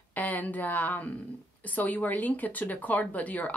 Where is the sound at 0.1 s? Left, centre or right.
Left.